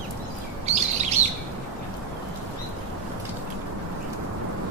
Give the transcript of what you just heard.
(no speech)